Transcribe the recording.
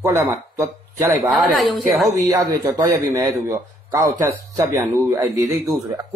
ကွက်လက်မှာတွက်ရက်လိုက်ပါတဲ့။ကဲဟုတ်ပြီအဲ့ဒါဆိုကျွန်တော်တွားရက်ပေးမယ်ဆိုပြီးတော့ကားကိုထက်ဆက်ပြန်လို့အဲ့လေစိတ်တို့ဆိုတဲ့အ